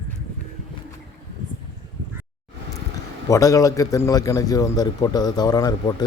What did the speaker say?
வடகிழக்கு தென்கிழக்கு இணைச்சி வந்த ரிப்போர்ட்டு அது தவறான ரிப்போர்ட்டு.